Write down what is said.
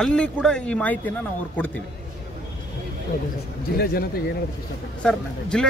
ಅಲ್ಲಿ ಕೂಡ ಈ ಮಾಹಿತಿಯನ್ನು ನಾವು ಅವ್ರಿಗೆ ಕೊಡ್ತೀವಿ. ಜಿಲ್ಲೆ ಜನತೆಗೆ ಏನು ಹೇಳೋದಕ್ಕೆ ಇಷ್ಟಪಡ್ತೀರಿ? ಸರ್, ಜಿಲ್ಲೆ.